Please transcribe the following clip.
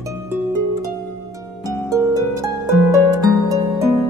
(no speech)